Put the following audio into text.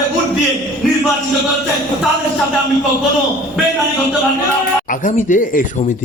Vote দিয়ে নির্বাচিত করেছে, তাদের সাথে আমি কখনো বেইমানি করতে পারবো না। আগামীতে এই সমিতি।